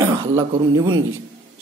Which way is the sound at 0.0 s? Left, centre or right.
Centre.